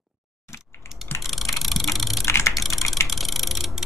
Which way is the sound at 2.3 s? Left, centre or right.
Left.